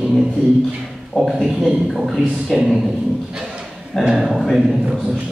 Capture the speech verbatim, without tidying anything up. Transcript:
Kring etik och teknik och risker med teknik. Eh, och möjligheter också.